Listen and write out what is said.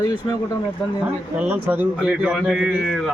విషయమే కూడా ఇబ్బంది ఏం లేదు. పిల్లలు చదువుకి ఇటువంటి.